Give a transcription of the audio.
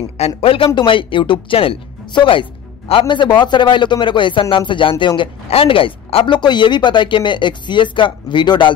And welcome to my YouTube channel. So guys, आप में से बहुत सारे भाई लोग तो मेरे को ऐसा नाम से जानते होंगे। एंड गाइस, आप लोग को ये भी पता है कि मैं एक CS का वीडियो डालता।